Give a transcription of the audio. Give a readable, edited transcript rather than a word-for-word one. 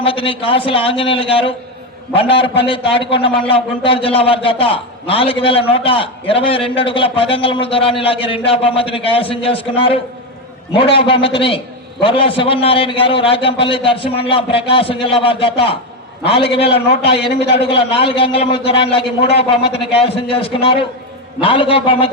బహుమతిని కాసుల ఆంజనేయులు గారు, బండారుపల్లి, తాడికొండ మండలం, గుంటూరు జిల్లా వారి జత 4122 అడుగుల 10 అంగుళముల దూరాన్ని లాగి రెండవ బహుమతిని కైవసం చేసుకున్నారు. మూడవ బహుమతిని గొర్రెల శివనారాయణ గారు, రాజంపల్లి, దర్శి మండలం, ప్రకాశం జిల్లా వారి జత 4108 అడుగుల 4 అంగుళముల దూరాన్ని లాగి మూడవ బహుమతిని కైవసం చేసుకున్నారు. నాలుగవ బహుమతి.